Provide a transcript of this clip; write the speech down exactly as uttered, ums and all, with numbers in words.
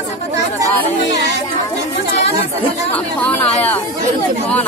बता रहे हैं। फोन आया, फोन।